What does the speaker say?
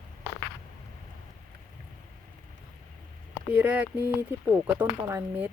ปีแรกนี่ที่ปลูกก็ต้นประมาณเมตร